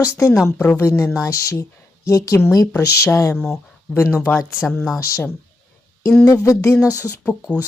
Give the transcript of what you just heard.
Прости нам провини наші, які ми прощаємо винуватцям нашим. І не введи нас у спокусу,